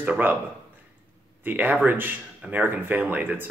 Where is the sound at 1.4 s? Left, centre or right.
Right.